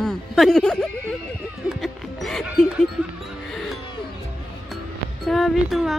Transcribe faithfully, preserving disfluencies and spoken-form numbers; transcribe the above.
Grabe ito.